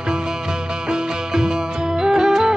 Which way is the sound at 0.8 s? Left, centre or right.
Centre.